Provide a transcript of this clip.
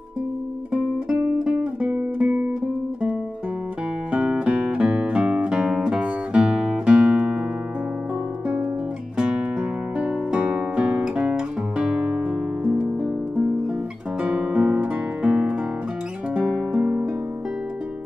(no speech)